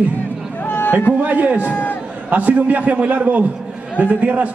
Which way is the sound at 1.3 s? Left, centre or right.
Right.